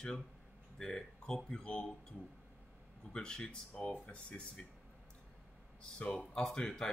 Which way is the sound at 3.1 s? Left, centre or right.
Centre.